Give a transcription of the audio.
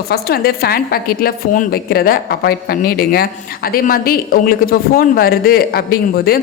First வந்து fan பாக்கெட்டில் phone வைக்கிறத அவாய்ட் பண்ணிவிடுங்க. அதே மாதிரி உங்களுக்கு இப்போ ஃபோன் வருது அப்படிங்கும்போது.